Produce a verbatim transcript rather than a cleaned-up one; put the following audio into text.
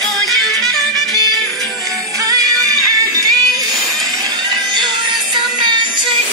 For you and me, for you and me.